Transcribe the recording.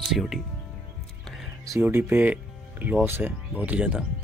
COD पे loss है बहुत ही ज़्यादा।